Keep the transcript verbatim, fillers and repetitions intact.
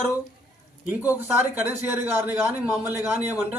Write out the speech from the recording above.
ఇంకొకసారి కడియం శ్రీహరి గారిని కానీ మమ్మల్ని కానీ ఏమంటే.